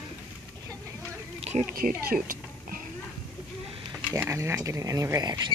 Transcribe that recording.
Cute, cute, cute. Yeah, I'm not getting any reaction.